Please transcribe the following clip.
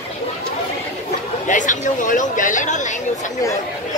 Về xăm vô người luôn, về lấy đó lan vô xăm vô người.